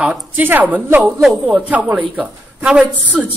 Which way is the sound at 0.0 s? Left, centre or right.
Right.